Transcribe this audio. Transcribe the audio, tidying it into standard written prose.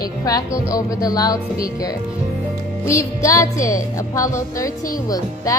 It crackled over the loudspeaker. "We've got it! Apollo 13 was back."